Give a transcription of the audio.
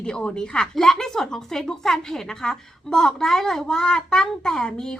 ดีโอนี้ค่ะ และในส่วนของ Facebook Fanpage นะคะ บอกได้เลยว่าตั้งแต่มี